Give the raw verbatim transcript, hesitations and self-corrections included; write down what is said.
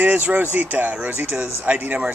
Is Rosita. Rosita's I D number.